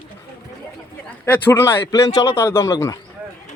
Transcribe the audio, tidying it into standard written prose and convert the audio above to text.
এ ছুটো না, প্লেন চলো, তাহলে দম লাগবে না।